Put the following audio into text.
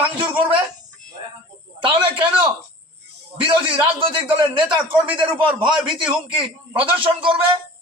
ভাঙচুর করবে? তাহলে কেন বিরোধী রাজনৈতিক দলের নেতা কর্মীদের উপর ভয় ভীতি হুমকি প্রদর্শন করবে?